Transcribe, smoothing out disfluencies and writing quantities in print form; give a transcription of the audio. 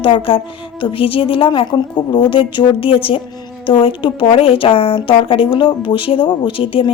দরকার, তো ভিজিয়ে দিলাম। এখন খুব রোদের জোর দিয়েছে, তো একটু পরে তরকারিগুলো বসিয়ে দেবো। বসিয়ে দিয়ে আমি